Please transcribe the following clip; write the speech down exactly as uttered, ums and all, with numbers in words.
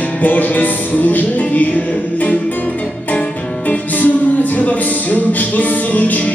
Боже служение, знать обо всем, что случилось.